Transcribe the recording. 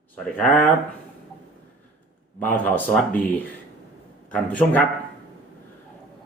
สวัสดีครับ บ่าวเฒ่าสวัสดี ท่านผู้ชมครับ